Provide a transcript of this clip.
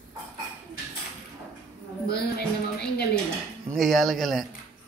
భోజనం అయిందా మామ? ఇంకా లేదా? ఇంకా ఇవ్వాలగలే.